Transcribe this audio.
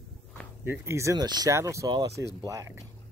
He's in the shadow, so all I see is black.